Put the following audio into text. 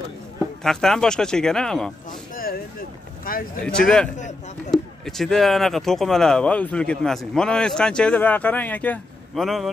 Taxta ham boshqacha ekan, ammo. Ichida anaqa to'qimalar bor, uzilib ketmasin. Mana bunisi qancha edi? Ba qarang aka. Mana.